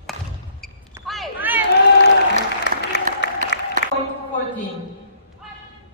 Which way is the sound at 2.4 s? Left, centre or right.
Left.